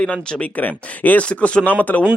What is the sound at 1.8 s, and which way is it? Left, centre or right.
Speech, left.